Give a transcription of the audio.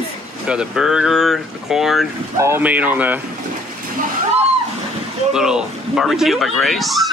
Got the burger, the corn, all made on the little barbecue by Grace.